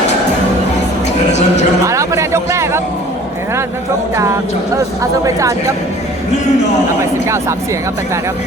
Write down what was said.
มาแล้วคะแนนยกแรกครับในทางด้านนักชกจากอาเซอร์ไบจานครับ นำไป 19 3 เสียงครับแฟนๆครับ